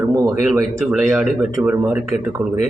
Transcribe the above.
விரும்பும் வகையில் வைத்து விளையாடி வெற்றி பெறுமாறு கேட்டுக்கொள்கிறேன்.